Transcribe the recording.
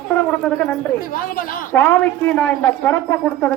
கொடுத்ததுக்கு நன்றி. சுவாமிக்கு நான் இந்த பிறப்பை கொடுத்ததுக்கு.